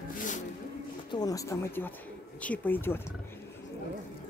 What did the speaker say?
Кто у нас там идет? Чипа идет.